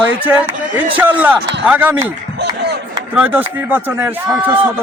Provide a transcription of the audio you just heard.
হয়েছে। ইনশাল্লাহ আগামী ত্রয়োদশ নির্বাচনের সংসদ সদস্য।